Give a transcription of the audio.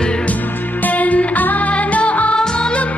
And I know all.